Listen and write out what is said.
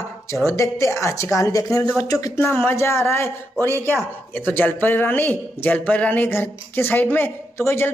चलो देखते आज की कहानी देखने में तो बच्चों कितना मजा आ रहा है। और ये क्या, ये तो जलपरी रानी, जलपरी रानी घर के साइड में तो कोई जल।